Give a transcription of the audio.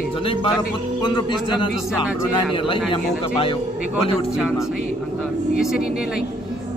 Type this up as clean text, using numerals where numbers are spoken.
झन्डै 12, 15, 20 जना जस्तो हाम्रो नानीहरूलाई यहाँ मौका पायो बलिउड फिल्ममा। है। अन्त यसरी नै लाइक।